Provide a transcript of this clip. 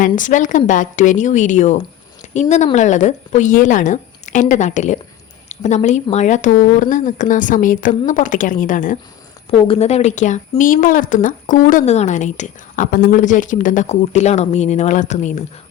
Friends, welcome back to a new video. ഇന്ന് നമ്മളുള്ളത് പൊയ്യേലാണ്, എന്റെ നാട്ടിൽ. അപ്പോൾ നമ്മൾ ഈ മഴ തോർന്ന് നിൽക്കുന്ന ആ സമയത്തൊന്ന് പുറത്തേക്ക് ഇറങ്ങിയതാണ്. പോകുന്നത് എവിടേക്കാണ്? മീൻ വളർത്തുന്ന കൂടൊന്ന് കാണാനായിട്ട്. അപ്പം നിങ്ങൾ വിചാരിക്കും ഇതെന്താ കൂട്ടിലാണോ മീനിനെ വളർത്തുന്നതെന്ന്.